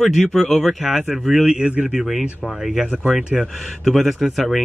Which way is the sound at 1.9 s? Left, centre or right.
Centre.